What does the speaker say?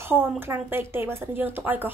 ហមខ្លាំងពេកទេបើសិនយើងទុកឲ្យក្រ